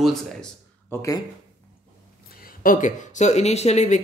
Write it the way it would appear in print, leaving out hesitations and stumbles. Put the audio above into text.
Rules, guys. Okay, so initially we